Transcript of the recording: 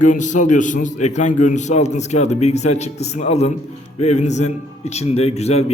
Görüntüsü alıyorsunuz. Ekran görüntüsü aldığınız kağıdı bilgisayar çıktısını alın ve evinizin içinde güzel bir